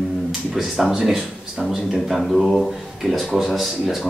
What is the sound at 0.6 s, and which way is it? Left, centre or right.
A man's voice, centre.